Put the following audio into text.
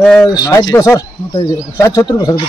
60 বছর, 60-70 বছর।